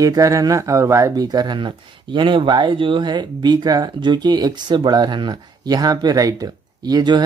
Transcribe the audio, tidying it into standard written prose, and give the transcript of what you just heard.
ए का रहना और y B का रहना, यानी y जो है b का जो कि x से बड़ा रहना। यहाँ पे राइट ये जो है।